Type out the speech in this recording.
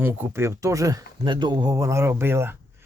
Купив, теж недовго вона робила.